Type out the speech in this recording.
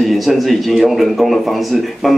甚至已经用人工的方式慢慢。